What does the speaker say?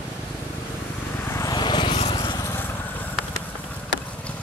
(no speech)